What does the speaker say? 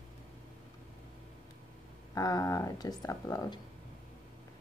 Just upload.